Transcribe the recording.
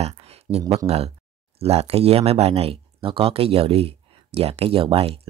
Nhưng bất ngờ là cái vé máy bay này nó có cái giờ đi và cái giờ bay.